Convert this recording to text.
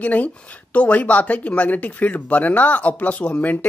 नहीं। तो वही बात है कि मैग्नेटिक फील्ड बनना और प्लस वह मेंटेन।